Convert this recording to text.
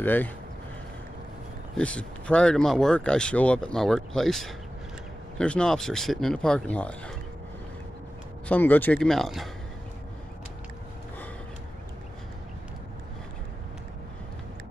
Today. This is prior to my work. I show up at my workplace. There's an officer sitting in the parking lot. So I'm gonna go check him out.